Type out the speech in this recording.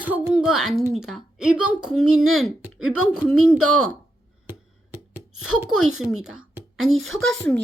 속은 거 아닙니다. 일본 국민도 속고 있습니다. 아니, 속았습니다.